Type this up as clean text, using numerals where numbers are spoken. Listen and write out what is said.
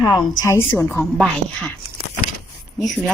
ทองใช้ส่วนของใบค่ะ นี่คือ